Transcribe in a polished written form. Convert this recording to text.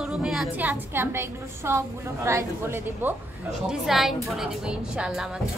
শোরুমে আছি। আজকে আমরা এগুলো সবগুলো প্রাইস বলে দিব, ডিজাইন বলে দিব ইনশাআল্লাহ। আমাদের।